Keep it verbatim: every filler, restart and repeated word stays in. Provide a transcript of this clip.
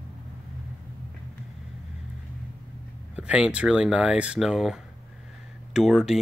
The paint's really nice, no door